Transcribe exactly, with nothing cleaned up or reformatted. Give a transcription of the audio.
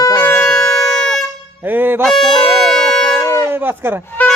ए, बास करा, ए, बास करा, ए, बास करा.